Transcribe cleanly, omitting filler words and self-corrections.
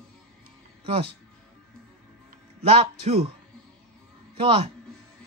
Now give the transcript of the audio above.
Gosh. Lap 2. Come on.